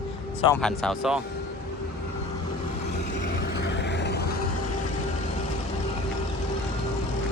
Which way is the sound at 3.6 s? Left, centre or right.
Left.